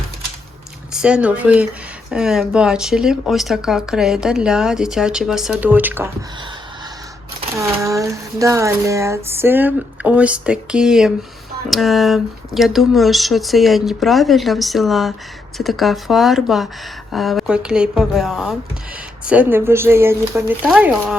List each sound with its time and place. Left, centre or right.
0.9 s speech: centre
7.5 s speech: centre